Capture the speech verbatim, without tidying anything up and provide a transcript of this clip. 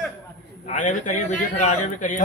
आगे भी करिए वीडियो, थोड़ा आगे भी करिए।